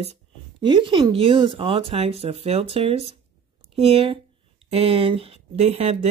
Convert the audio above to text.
You can use all types of filters here, and they have